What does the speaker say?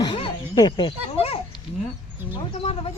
હવે તમારે.